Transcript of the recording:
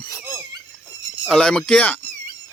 อะไรเมื่อกี้